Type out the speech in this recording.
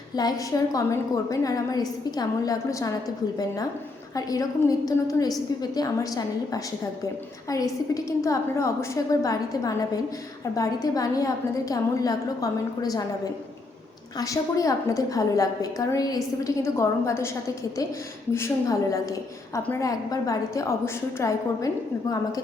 Like, share, comment করবেন আর আমার recipe কেমন লাগলো জানাতে ভুলবেন না। আর এরকম নিত্য নতুন রেসিপি পেতে আমার চ্যানেলের পাশে থাকবেন। আর রেসিপিটি কিন্তু আপনারা অবশ্যই একবার বাড়িতে বানাবেন, আর বাড়িতে বানিয়ে আপনাদের কেমন লাগলো কমেন্ট করে জানাবেন। আশা করি আপনাদের ভালো লাগবে, কারণ এই রেসিপিটি কিন্তু গরম ভাতের সাথে খেতে ভীষণ ভালো লাগে। আপনারা একবার বাড়িতে অবশ্যই ট্রাই করবেন এবং আমাকে।